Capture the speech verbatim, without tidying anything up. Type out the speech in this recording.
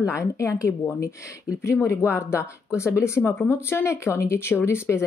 Online e anche i buoni. Il primo riguarda questa bellissima promozione che ogni dieci euro di spesa.